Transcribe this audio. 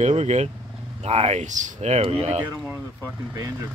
Good, we're good. Nice. There we go. Get him one of the fucking banjo.